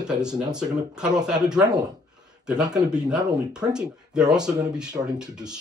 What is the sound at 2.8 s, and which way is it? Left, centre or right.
Speech, centre.